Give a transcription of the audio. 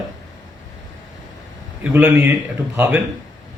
এগুলো নিয়ে একটু ভাবেন।